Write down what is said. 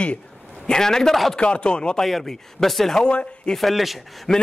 يعني أنا أقدر أحط كرتون واطير به، بس الهواء يفلشها. من.